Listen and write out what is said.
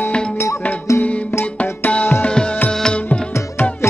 Mita.